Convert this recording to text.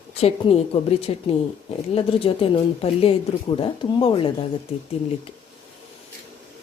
ಚಟ್ನಿ, ಕೊಬ್ಬರಿ ಚಟ್ನಿ ಎಲ್ಲದ್ರ ಜೊತೆ ಒಂದು ಪಲ್ಯ ಇದ್ದರೂ ಕೂಡ ತುಂಬ ಒಳ್ಳೆಯದಾಗುತ್ತೆ ತಿನ್ನಲಿಕ್ಕೆ.